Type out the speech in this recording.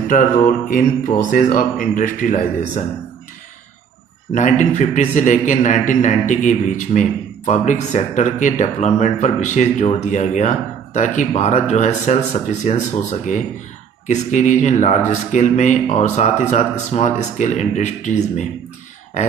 Central role in process of industrialization. 1950 से लेकर 1990 के बीच में पब्लिक सेक्टर के डेवलपमेंट पर विशेष जोर दिया गया ताकि भारत जो है सेल्फ सफिशिएंस हो सके, किसके लिए, लार्ज स्केल में और साथ ही साथ small scale industries में।